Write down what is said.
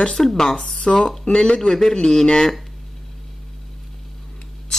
Verso il basso nelle due perline.